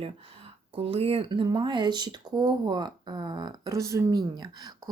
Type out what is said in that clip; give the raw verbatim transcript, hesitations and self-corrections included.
Коли немає чіткого е, розуміння.